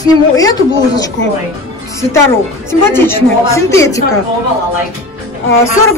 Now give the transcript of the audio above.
Сниму эту блузочку, свитерок, симпатичная, синтетика. 40.